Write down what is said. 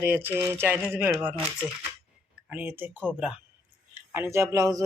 याचे चायनीज भेळ बनवायचे आणि इथे खोबरा आणि ज्या ब्लाऊज.